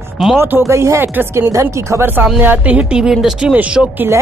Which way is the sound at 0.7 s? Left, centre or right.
Right.